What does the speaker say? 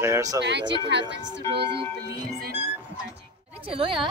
यार, सब हो जाएगा Magic happens to those who believes in magic. अरे चलो यार।